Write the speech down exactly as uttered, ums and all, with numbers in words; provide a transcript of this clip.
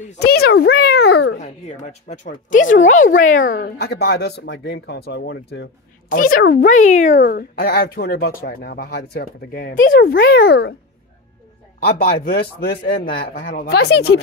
These are rare! Behind here, Met- Metroid Prime. These are all rare! I could buy this with my game console if I wanted to. I These are rare! I, I have two hundred bucks right now if I had to save up for the game. These are rare! I'd buy this, this, and that if I had all that. If I see T